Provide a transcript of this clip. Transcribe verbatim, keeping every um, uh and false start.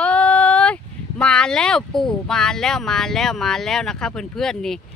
ยมาแล้วปู่มาแล้วมาแล้วมาแล้วนะคะเพื่อนๆนี่